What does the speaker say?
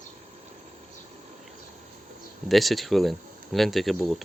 10 хвилин. Гляньте, яке болото.